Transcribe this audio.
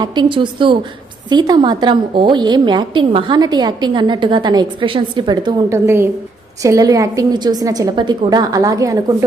Acting చూస్తూ సీత మాత్రం ఓ ఏం యాక్టింగ్, మహానటి యాక్టింగ్ అన్నట్టుగా తన ఎక్స్ప్రెషన్స్ ని పెడుతూ ఉంటుంది. చెల్లెలు యాక్టింగ్ ని చూసిన చలపతి కూడా అలాగే అనుకుంటూ.